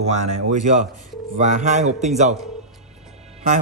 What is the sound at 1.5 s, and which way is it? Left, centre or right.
Speech, right.